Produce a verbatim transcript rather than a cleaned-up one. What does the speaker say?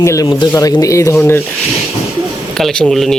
সিঙ্গেলের মধ্যে তারা কিন্তু এই ধরনের কালেকশনগুলো নিয়ে।